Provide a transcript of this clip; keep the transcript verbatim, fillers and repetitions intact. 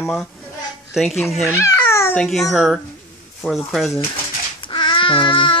Thanking him, thanking her for the present. Um,